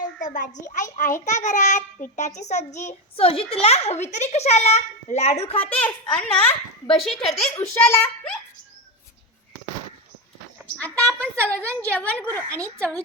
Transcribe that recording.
तर बाजी आई आहे का घरात? पिठाची सज्जी. सोजी तुला हवी तरी कशाला? लाडू खातेस अन्न बशी ठरते उशाला. आता आपण सगळेजण जेवण करू आणि चवळी.